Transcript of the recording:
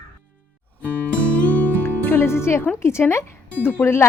চলে এসেছি এখন কিচেনে দুপুরের।